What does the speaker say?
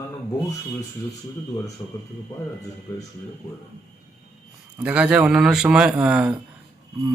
বহু সুযোগ সুবিধা দুয়ারে সরকার থেকে পায়, রাজ্য সরকারের সুবিধা করে দেন। দেখা যায় অন্যান্য সময়।